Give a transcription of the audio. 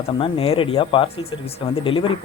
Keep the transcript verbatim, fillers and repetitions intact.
பார்த்தோம்னா நேரடியாக பார்சல் சர்வீஸில் வந்து டெலிவரி.